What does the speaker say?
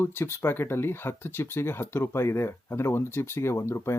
Chips ಪ್ಯಾಕೆಟಲ್ಲಿ 10 ಚಿಪ್ಸಿಗೆ 10 ರೂಪಾಯಿ ಇದೆ ಅಂದರೆ ಒಂದು ಚಿಪ್ಸಿಗೆ 1 ರೂಪಾಯಿ.